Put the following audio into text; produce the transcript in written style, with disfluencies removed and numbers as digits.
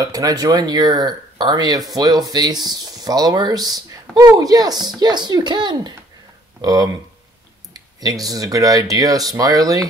Can I join your army of foil face followers? Oh, yes, yes, you can. You think this is a good idea, Smily?